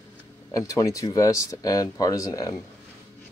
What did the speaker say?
M22 vest, and Partisan M.